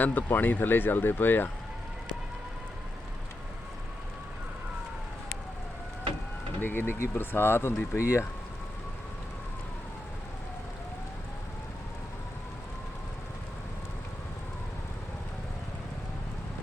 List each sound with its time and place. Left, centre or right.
0.0 s speech: left
6.6 s speech: left